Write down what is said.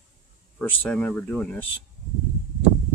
First time ever doing this.